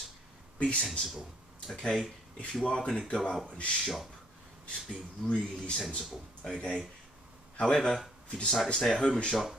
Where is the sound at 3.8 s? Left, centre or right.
Centre.